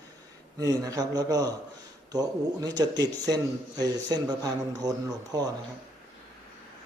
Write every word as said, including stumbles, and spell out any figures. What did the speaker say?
นี่นะครับ แล้วก็ตัวอุนี่จะติดเส้นเส้นประภามณฑลหลวงพ่อนะครับ